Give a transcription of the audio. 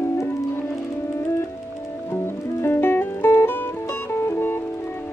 (no speech)